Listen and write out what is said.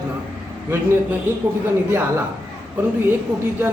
योजनेतनं 1 कोटीचा निधी आला, परंतु 1 कोटीच्या.